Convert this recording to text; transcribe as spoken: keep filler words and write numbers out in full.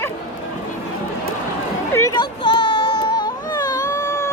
이겼어.